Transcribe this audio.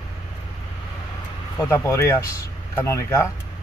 Φώτα πορείας κανονικά.